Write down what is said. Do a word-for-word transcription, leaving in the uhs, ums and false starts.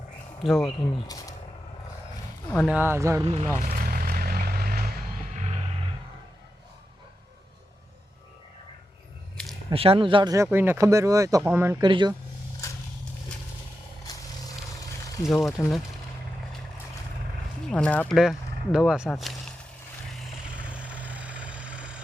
જુઓ તમે, અને આ ઝાડનું નામ શાનું ઝાડ છે કોઈને ખબર હોય તો કોમેન્ટ કરજો. જુઓ તમે, અને આપણે દવા સાથે.